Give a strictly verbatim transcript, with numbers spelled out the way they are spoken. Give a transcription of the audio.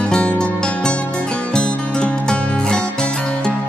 (no speech)